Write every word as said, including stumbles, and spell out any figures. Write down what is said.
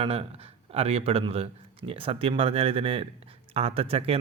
അറിയപ്പെടുന്നത്. സത്യം പറഞ്ഞാൽ ഇതിനെ ആത്തച്ചക്ക.